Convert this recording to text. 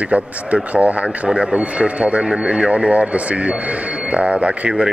Ich gerade dort anhängen, wo ich eben aufgehört habe im Januar, dass ich den Killer.